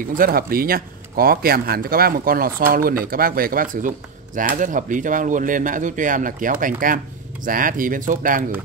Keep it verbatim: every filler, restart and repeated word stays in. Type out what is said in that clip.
Cũng rất hợp lý nhá. Có kèm hẳn cho các bác một con lò xo luôn để các bác về các bác sử dụng. Giá rất hợp lý cho bác luôn. Lên mã giúp cho em là kéo cành cam. Giá thì bên shop đang gửi.